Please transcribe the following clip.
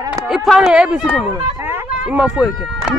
I pannen, e bɛ sigi mun na? I ma foyi kɛ.